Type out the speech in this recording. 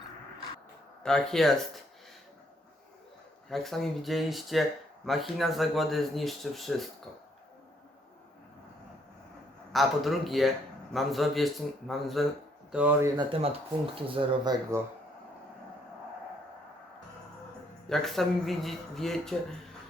Tak jest. Jak sami widzieliście, machina zagłady zniszczy wszystko. A po drugie, mam złe wieści, mam złe teorie na temat punktu zerowego. Jak sami wiecie,